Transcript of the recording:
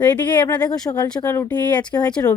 তো এদিকে আমরা দেখো সকাল সকাল উঠেই আজকে হয়েছে।